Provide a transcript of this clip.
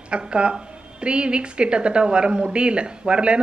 அக்கா 3 வீக்ஸ் கிட்டத்தட்ட வர முடியல, வரலன்னு.